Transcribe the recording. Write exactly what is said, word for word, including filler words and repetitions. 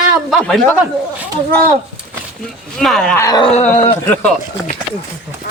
બા ભાઈ પકડ. મારા.